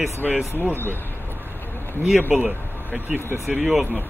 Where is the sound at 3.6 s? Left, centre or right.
Centre.